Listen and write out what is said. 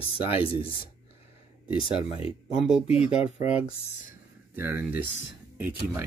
Sizes. These are my bumblebee dart frogs. They're in this 18 by